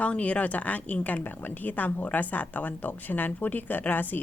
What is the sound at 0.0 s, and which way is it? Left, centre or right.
A woman's voice, centre.